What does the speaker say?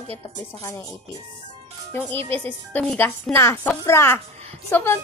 Ito po sa kanyang ipis. Yung ipis is tumigas na. Sobra! Sobrang.